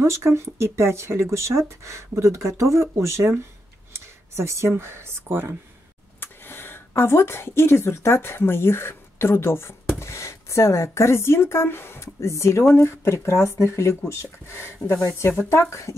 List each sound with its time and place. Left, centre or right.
0.0 s speech: right
6.1 s a sound: left
6.9 s speech: left